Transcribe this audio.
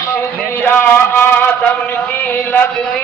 दिया आदम की लगदी।